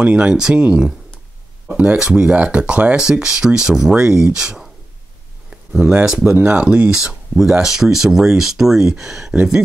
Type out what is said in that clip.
2019. Next, we got the classic Streets of Rage. And last but not least, we got Streets of Rage 3. And if you